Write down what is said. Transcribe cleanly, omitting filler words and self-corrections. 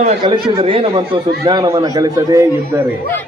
ಕಲಿಸಿದರೆ ಏನು ಬಂತು, ಸುಜ್ಞಾನವನ್ನು ಕಲಿಸದೇ ಇದ್ದರೆ.